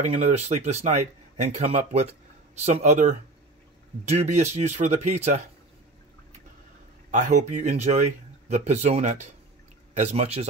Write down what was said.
Having another sleepless night and come up with some other dubious use for the pizza. I hope you enjoy the Pizzonut as much as